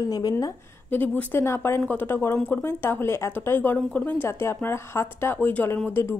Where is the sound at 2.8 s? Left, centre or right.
Left.